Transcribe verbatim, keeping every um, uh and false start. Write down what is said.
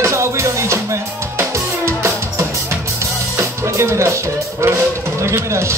We don't need you, man. Now give me that shit. Now give me that shit.